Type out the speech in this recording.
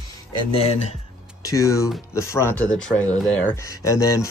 And then to the front of the trailer there. And then